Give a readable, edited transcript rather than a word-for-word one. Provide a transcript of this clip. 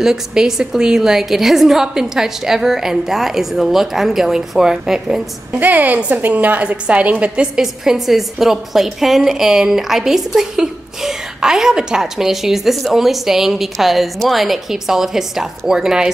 Looks basically like it has not been touched ever, and that is the look I'm going for. Right, Prince? And then something not as exciting, but this is Prince's little playpen, and I basically, I have attachment issues. This is only staying because, one, it keeps all of his stuff organized.